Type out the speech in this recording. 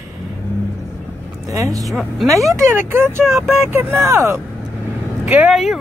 That's right. Now you did a good job backing up. Girl, you